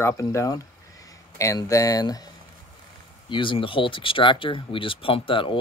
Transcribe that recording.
Dropping down, and then using the Holtz extractor, we just pump that oil.